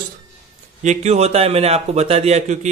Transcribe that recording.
ये क्यों होता है मैंने आपको बता दिया, क्योंकि।